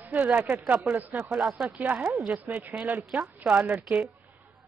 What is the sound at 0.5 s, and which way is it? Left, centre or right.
Speech, centre.